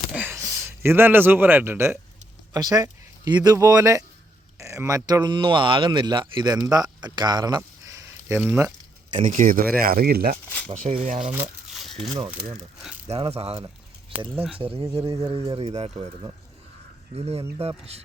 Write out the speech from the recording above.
ഇത് നല്ല സൂപ്പറായിട്ടുണ്ട്. പക്ഷേ ഇതുപോലെ മറ്റൊന്നും ആകുന്നില്ല. ഇതെന്താ കാരണം എന്ന് എനിക്ക് ഇതുവരെ അറിയില്ല. പക്ഷേ ഇത് ഞാനൊന്ന് തിന്ന് നോക്കി. ഇതുണ്ടോ, ഇതാണ് സാധനം. പക്ഷെ എല്ലാം ചെറിയ ചെറിയ ചെറിയ ചെറിയ ഇതായിട്ട് വരുന്നു. ഇതിന് എന്താ പ്രശ്നം?